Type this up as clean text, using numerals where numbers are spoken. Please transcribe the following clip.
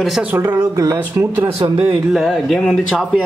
பெருசாக சொல்கிற அளவுக்கு இல்லை, ஸ்மூத்னஸ் வந்து இல்லை, கேம் வந்து சாப்பியாக.